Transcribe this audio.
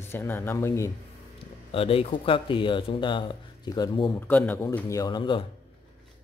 Sẽ là 50.000. Ở đây khúc khác thì chúng ta chỉ cần mua một cân là cũng được nhiều lắm rồi.